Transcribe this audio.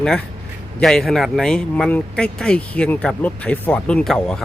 นะ ใหญ่ขนาดไหนมันใกล้ๆเคียงกับรถไถฟอร์ดรุ่นเก่าอะครับ